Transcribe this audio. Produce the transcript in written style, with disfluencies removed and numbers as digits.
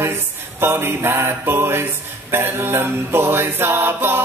Bonny mad boys, Bedlam boys are.